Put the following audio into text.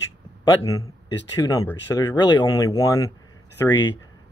Button is two numbers. So there's really only 1, 3,